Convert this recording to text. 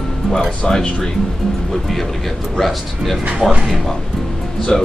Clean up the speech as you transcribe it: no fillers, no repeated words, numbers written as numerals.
While Sidestreet would be able to get the rest if a car came up. So